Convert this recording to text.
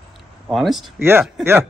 Honest? Yeah.